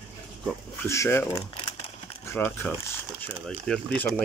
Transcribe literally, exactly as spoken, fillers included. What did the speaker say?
Got prosciutto crackers, which I like. They're, these are